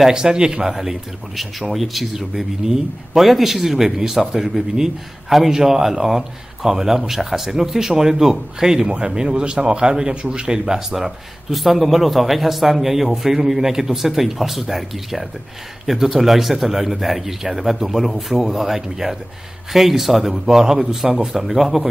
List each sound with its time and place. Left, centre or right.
0.0 s speech: centre
0.7 s speech: centre
10.6 s speech: centre